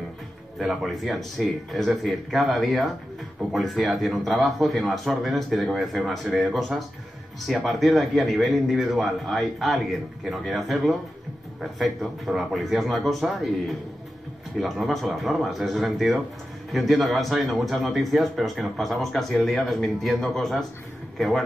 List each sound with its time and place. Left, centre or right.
0.6 s a man's voice: centre